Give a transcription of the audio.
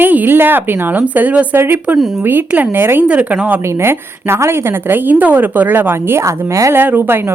இல்லை அப்படின்னாலும் செல்வ செழிப்பு வீட்டில் நிறைந்திருக்கணும் அப்படின்னு நாளைய தினத்தில் இந்த ஒரு பொருளை வாங்கி அது மேலே ரூபாய்.